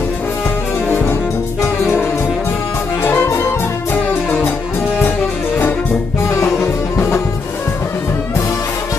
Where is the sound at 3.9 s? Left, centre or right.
Left.